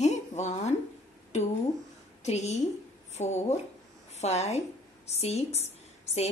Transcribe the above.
1 2 3 4 5 6 7।